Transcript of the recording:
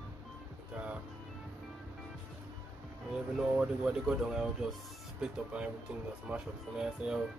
Because you never know what they go down, I will just split up and everything just mash up. So I say, yo,